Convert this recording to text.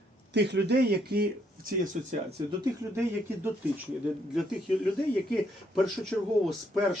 Тих людей, які в цій асоціації, до тих людей, які дотичні, для тих людей, які першочергово з перших.